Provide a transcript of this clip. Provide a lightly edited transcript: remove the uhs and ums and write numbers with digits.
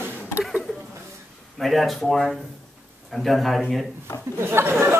My dad's foreign. I'm done hiding it.